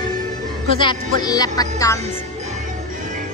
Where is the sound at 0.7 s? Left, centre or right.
Centre.